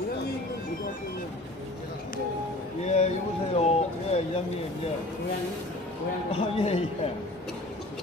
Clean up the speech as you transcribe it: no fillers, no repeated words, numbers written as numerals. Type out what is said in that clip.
예, 여보세요. 예, 이장님, 예. 아, 예, 예.